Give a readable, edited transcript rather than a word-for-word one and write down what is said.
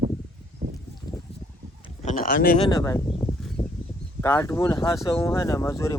અને આને હે ને ભાઈ કાઢવું ને હાસવું હે ને મજૂરી.